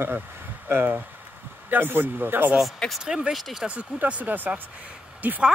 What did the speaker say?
empfunden wird. Das ist extrem wichtig, das ist gut, dass du das sagst. Die Frage